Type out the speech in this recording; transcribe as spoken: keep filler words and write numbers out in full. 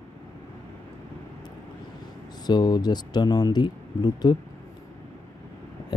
So just turn on the Bluetooth.